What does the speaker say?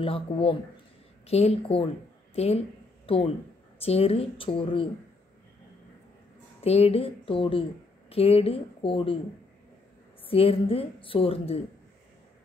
சொல்லாக்குவோம். கேள் கோல், தேள் தோல், சேறு சோறு, தேடு தோடு, கேடு கோடு, சேர்ந்து சோர்ந்து.